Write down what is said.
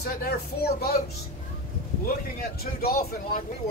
Sat there four boats looking at two dolphin like we were.